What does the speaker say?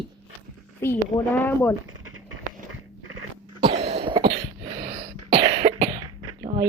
สี่คนนะข้างบน จอย